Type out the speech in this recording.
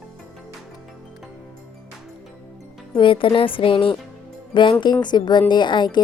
ವೇತನ ಶ್ರೇಣಿ: ಬ್ಯಾಂಕಿಂಗ್ ಸಿಬ್ಬಂದಿ ಆಯ್ಕೆ.